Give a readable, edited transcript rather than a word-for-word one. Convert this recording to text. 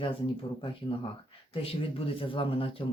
Зв'язані по руках і ногах. Те, що відбудеться з вами на цьому.